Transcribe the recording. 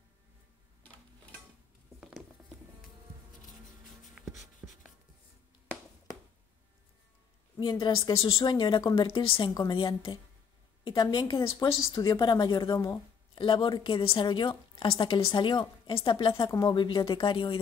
Mientras que su sueño era convertirse en comediante, y también que después estudió para mayordomo, labor que desarrolló hasta que le salió esta plaza como bibliotecario y.